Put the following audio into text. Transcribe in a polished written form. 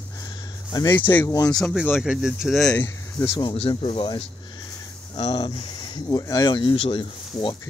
I may take one, something like I did today. This one was improvised. I don't usually walk.